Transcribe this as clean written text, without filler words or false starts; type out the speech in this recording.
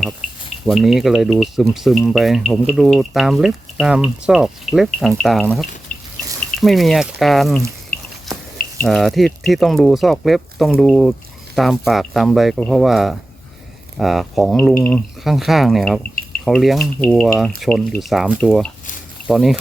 ครับ วันนี้ก็เลยดูซึมๆไป ผมก็ดูตามเล็บตามซอกเล็บต่างๆนะครับ ไม่มีอาการ ที่ต้องดูซอกเล็บต้องดูตามปากตามใบก็เพราะว่า ของลุงข้างๆเนี่ยครับเขาเลี้ยงวัวชนอยู่3ตัว ตอนนี้